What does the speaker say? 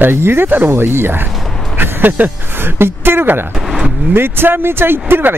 ゆで太郎はいいや。言ってるから。めちゃめちゃ言ってるから。